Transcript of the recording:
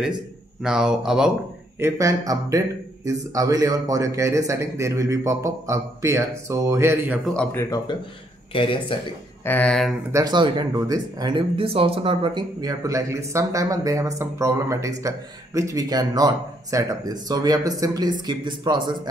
Now about if an update is available for your carrier setting, there will be pop-up appear. So here you have to update of your carrier setting, and that's how you can do this. And if this also not working, we have to likely sometime and they have some problematic stuff which we cannot set up this. So we have to simply skip this process.